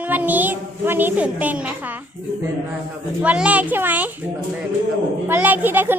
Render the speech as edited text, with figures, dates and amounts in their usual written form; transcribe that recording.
วันนี้ตื่นเต้นไหมคะ ตื่นเต้นมากครับ วันแรกใช่ไหม เป็นวันแรกเลยครับ วันแรกที่ได้ขึ้น